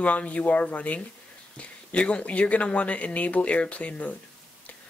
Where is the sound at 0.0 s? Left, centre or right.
Left.